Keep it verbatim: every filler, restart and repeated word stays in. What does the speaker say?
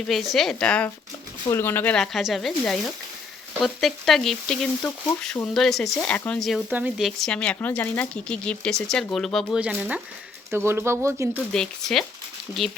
পেয়েছে, এটা ফুলগুলোকে রাখা যাবে। যাই হোক, প্রত্যেকটা গিফটই কিন্তু খুব সুন্দর এসেছে। এখন যেহেতু আমি দেখছি, আমি এখনও জানি না কী কী গিফট এসেছে, আর গোলুবাবুও জানে না, তো গোলুবাবুও কিন্তু দেখছে গিফট।